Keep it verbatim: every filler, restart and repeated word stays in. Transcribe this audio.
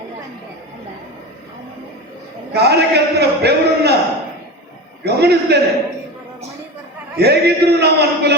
ಕಾರ್ಯಕರ್ತರ ಬೆವರನ್ನ ಗಮನಿಸ್ತೇನೆ. ಹೇಗಿದ್ರು ನಾವು ಅನುಕೂಲ.